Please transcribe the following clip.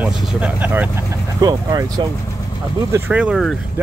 Wants to survive. All right, cool. All right, so I moved the trailer.